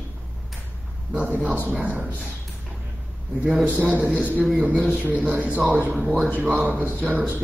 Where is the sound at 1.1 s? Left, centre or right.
Right.